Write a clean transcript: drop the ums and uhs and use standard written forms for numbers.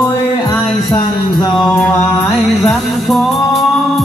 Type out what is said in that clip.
Ai sang giàu ai gian khó.